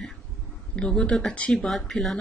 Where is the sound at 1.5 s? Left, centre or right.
Centre.